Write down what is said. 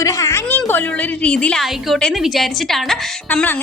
ഒരു ഹാങ്ങിങ് പോലുള്ളൊരു രീതിയിലായിക്കോട്ടെ എന്ന് വിചാരിച്ചിട്ടാണ് നമ്മൾ അങ്ങനെ.